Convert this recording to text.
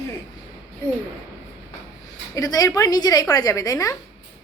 এটা তো এরপরে নিজেরাই করা যাবে, তাই না?